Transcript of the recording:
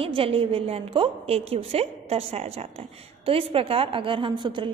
जलीय विलयन को AQ से दर्शाया जाता है। तो इस प्रकार अगर हम सूत्र।